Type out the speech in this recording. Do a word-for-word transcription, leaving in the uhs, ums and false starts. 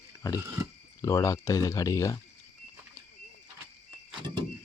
ನೋಡಿ, ಲೋಡ್ ಆಗ್ತಾಯಿದೆ ಗಾಡಿ ಈಗ.